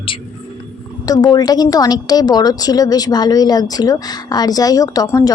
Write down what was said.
তো বোলটা কিন্তু অনেকটাই বড় ছিল, বেশ ভালোই লাগছিল। আর যাই হোক, তখন।